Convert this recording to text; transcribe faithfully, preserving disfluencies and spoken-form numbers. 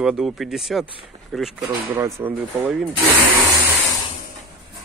А Д У пятьдесят, крышка разбирается на две половинки.